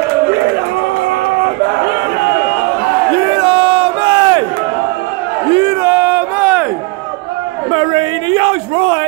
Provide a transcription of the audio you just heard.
You know me! You know me! Mourinho's right!